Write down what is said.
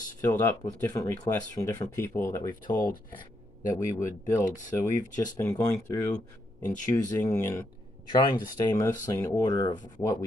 Filled up with different requests from different people that we've told that we would build. So we've just been going through and choosing and trying to stay mostly in order of what we